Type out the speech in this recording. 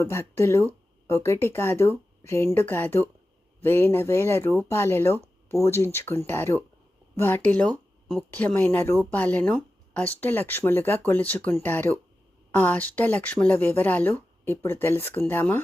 భక్తులు ఒకటి కాదు, రెండు కాదు, వేల వేల రూపాలలో పూజించుకుంటారు. వాటిలో ముఖ్యమైన రూపాలను అష్టలక్ష్ములుగా కొలుచుకుంటారు. ఆ అష్టలక్ష్ముల వివరాలు ఇప్పుడు తెలుసుకుందామా?